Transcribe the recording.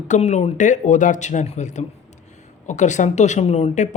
దుఃఖంలో ఉంటే ఓదార్చడానికి వెళ్తాం, ఒకరు సంతోషంలో ఉంటే.